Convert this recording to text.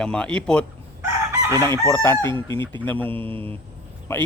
Mga ipot. Yan ang importanteng tinitignan mong.